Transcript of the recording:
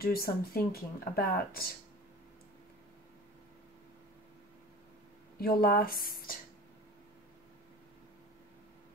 Do some thinking about your last